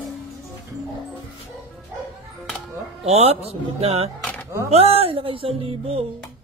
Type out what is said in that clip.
Ops, subot na. Ay, naka 1,000.